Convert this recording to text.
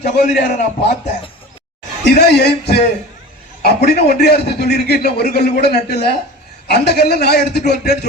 சகோதரியார நான் பார்த்தேன். இதான் எய்ம்ஸ் அப்படின்னு ஒன்றிய அரசு சொல்லியிருக்கு. இன்னும் ஒரு கல்லு கூட நட்டுல. அந்த கல்லை நான் எடுத்துட்டு வந்துட்டேன்னு.